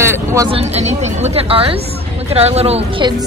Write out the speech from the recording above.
It wasn't anything. Look at ours. Look at our little kids.